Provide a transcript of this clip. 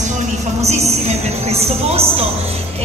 Canzoni famosissime per questo posto.